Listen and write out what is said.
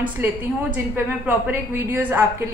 लेती हूँ जिन पे मैं प्रॉपर एक वीडियोस आपके लिए।